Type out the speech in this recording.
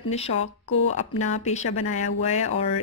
अपने शौक़ को अपना पेशा बनाया हुआ है और।